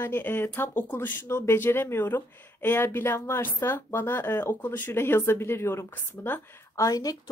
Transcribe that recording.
Yani tam okunuşunu beceremiyorum. Eğer bilen varsa bana okunuşuyla yazabilir yorum kısmına. Aynekto.